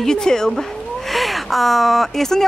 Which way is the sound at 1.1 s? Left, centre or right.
Centre.